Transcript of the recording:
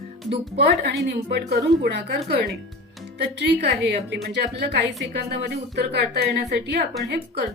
दुप्पट आणि निमपट करून गुणाकार करणे. तर ट्रिक आहे आपली, म्हणजे आपल्याला काही सेकंदामध्ये उत्तर काढता येण्यासाठी आपण हे करतो.